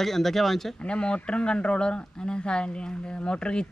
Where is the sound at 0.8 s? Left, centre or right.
Left.